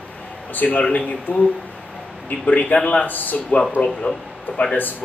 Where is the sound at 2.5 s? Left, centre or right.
Left.